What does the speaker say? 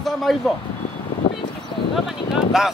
Sema hivyo. 50 bob ama ni ngapi?